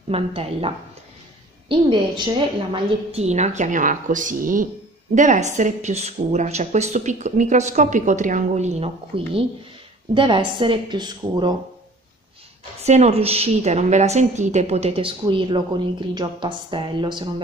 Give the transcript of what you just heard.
Mantella. Invece la magliettina, chiamiamola così, deve essere più scura, cioè questo microscopico triangolino qui deve essere più scuro. Se non riuscite, non ve la sentite, potete scurirlo con il grigio a pastello, se non ve